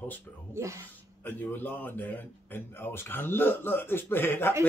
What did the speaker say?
Hospital. Yeah. And you were lying there, and I was going, look, look, this bit here, that bit.